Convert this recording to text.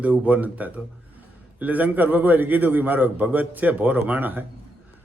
તો ઊભો નથી થતો. એટલે શંકર ભગવાને કીધું કે મારો એક ભગત છે, ભોરો માણસ હે.